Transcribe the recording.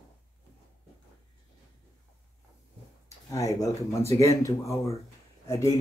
Hi, welcome once again to our daily.